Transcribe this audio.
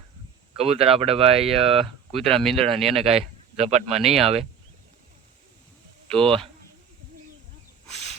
કબૂતર આપણે ભાઈ કૂતરા મીંદડા ને એને કાંઈ ઝપટમાં નહીં આવે. તો.